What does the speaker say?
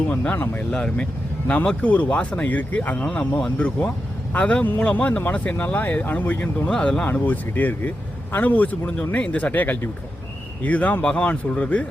தான் நம்ம எல்லாருமே. நமக்கு ஒரு வாசனை இருக்குது, அதனால நம்ம வந்திருக்கோம். அதை மூலமாக இந்த மனசு என்னெல்லாம் அனுபவிக்கணும்னு தோணுதோ அதெல்லாம் அனுபவிச்சுக்கிட்டே இருக்குது. அனுபவிச்சு முடிஞ்சோடனே இந்த சட்டையை கழட்டி விட்டுரும். இதுதான் பகவான் சொல்கிறது.